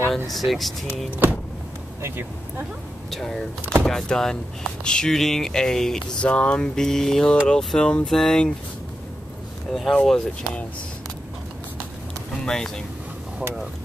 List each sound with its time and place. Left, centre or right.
0.3 s speech: centre
2.0 s speech: right
3.1 s speech: centre
6.2 s speech: centre
9.7 s speech: centre
12.4 s speech: centre